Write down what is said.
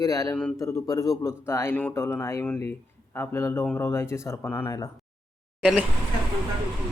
घरी आल्यानंतर दुपारी झोपलो होतो, तर आईने उठवलं ना, आई म्हणली आपल्याला डोंगरावर जायचे सरपण आणायला.